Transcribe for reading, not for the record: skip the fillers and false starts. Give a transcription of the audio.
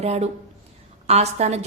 ఆస్థాన.